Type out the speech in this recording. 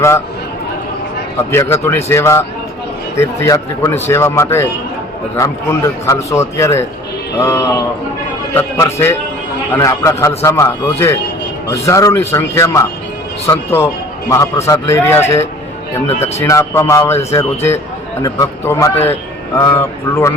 અભ્યાગતોની સેવા, તીર્થયાત્રિકોની સેવા માટે રામકુંડ ખાલસો અત્યારે તત્પર છે અને આપણા ખાલસામાં રોજે હજારોની સંખ્યામાં સંતો મહાપ્રસાદ લઈ રહ્યા છે. એમને દક્ષિણા આપવામાં આવે છે રોજે અને ભક્તો માટે ખુલ્લું.